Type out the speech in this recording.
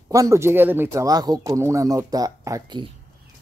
Cuando llegué de mi trabajo con una nota aquí.